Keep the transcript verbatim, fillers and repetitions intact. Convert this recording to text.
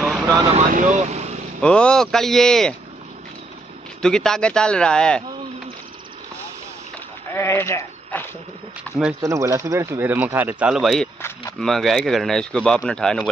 बुरा ना मानियो। ओ कलिए तू कितना आगे चल रहा है? मैं इसने बोला सुबह सुबह मैं खा रहे चलो भाई, मैं गया क्या करना है, इसको बाप ने उठाया।